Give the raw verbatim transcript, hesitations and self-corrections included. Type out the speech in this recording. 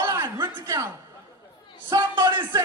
Hold on, Rittical. Somebody say.